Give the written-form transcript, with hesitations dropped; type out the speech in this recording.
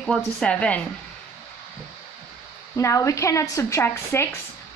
Equal to 7. Now we cannot subtract 6